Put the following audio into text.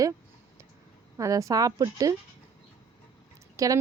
அதை சாப்பிட்டு கிளம்பி.